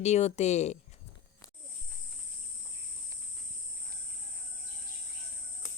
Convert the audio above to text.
ভিডিওতে।